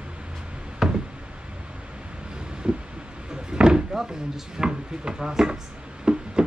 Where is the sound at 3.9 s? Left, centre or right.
Centre.